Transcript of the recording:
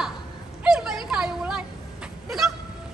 Ciil ba ii kaayo wallahi. Dhigo.